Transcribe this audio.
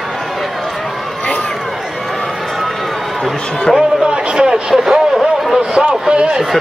Maybe she couldn't On the backstretch, Nicole Hilton of South Fayette.